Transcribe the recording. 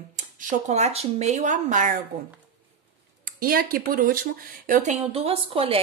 chocolate meio amargo. E aqui, por último, eu tenho 2 colheres.